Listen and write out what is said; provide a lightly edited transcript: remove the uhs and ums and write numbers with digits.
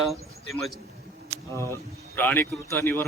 તેમજ પ્રાણી ક્રૂરતા નિવારણ.